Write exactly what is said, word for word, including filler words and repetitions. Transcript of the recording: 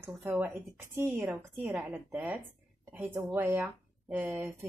الفوائد كثيرة وكثيره على الذات، حيث هو فيه.